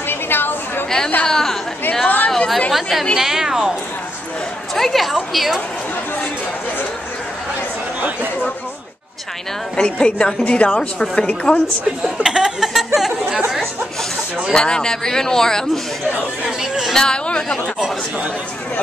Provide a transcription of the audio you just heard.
Maybe now you'll get Emma, them. No, I want them now. I'm trying to help you. China. And he paid $90 for fake ones? Ever. Wow. And I never even wore them. No, I wore them a couple times.